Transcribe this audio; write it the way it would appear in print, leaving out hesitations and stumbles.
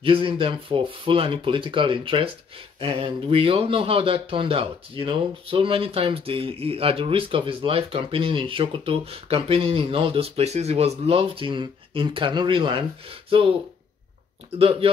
Using them for Fulani political interest. And we all know how that turned out. You know, so many times at the risk of his life, campaigning in Sokoto, campaigning in all those places, he was loved in Kanuri land. So